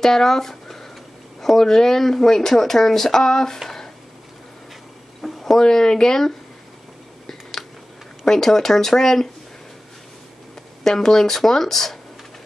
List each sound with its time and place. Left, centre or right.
0.0 s speech: centre
5.2 s speech: centre
8.3 s speech: centre
10.8 s speech: centre